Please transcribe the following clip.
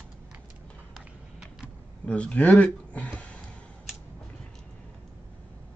Let's get it.